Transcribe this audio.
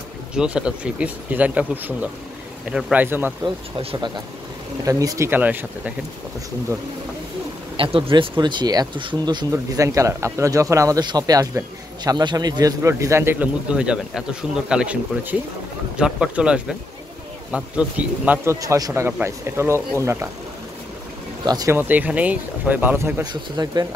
জোস একটা three piece, ডিজাইনটা খুব সুন্দর। এটার প্রাইসও মাত্র 600 টাকা। এটা মিষ্টি কালারের সাথে দেখেন কত সুন্দর। এত ড্রেস পরেছি, এত সুন্দর সুন্দর ডিজাইন কালার। আপনারা যখন আমাদের শপে আসবেন, সামনাসামনি ড্রেসগুলোর ডিজাইন দেখলে মুগ্ধ হয়ে যাবেন। এত সুন্দর কালেকশন করেছি, ঝটপট চলে আসবেন। মাত্র 600 টাকা প্রাইস। এটা হলো ওড়নাটা। তো আজকের মতো এখানেই, সবাই ভালো থাকবেন, সুস্থ থাকবেন।